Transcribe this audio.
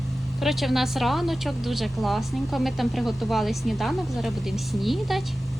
Коротше, в нас раночок дуже класненько. Ми там приготували сніданок, зараз будемо снідати.